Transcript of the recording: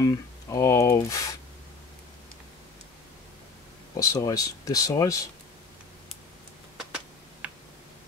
Of what size? This size.